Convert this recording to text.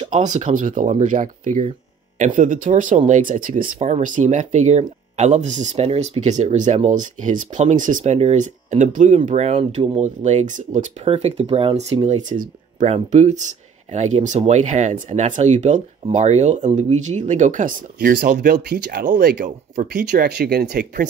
It also comes with a lumberjack figure. And for the torso and legs, I took this Farmer CMF figure. I love the suspenders because it resembles his plumbing suspenders, and the blue and brown dual molded legs looks perfect. The brown simulates his brown boots, and I gave him some white hands, and that's how you build a Mario and Luigi Lego custom. Here's how to build Peach out of Lego. For Peach, you're actually going to take Princess